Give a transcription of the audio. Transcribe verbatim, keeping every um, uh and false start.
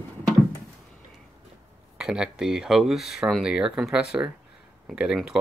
Connect the hose from the air compressor. I'm getting twelve.